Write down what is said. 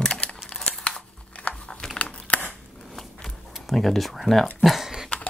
I think I just ran out.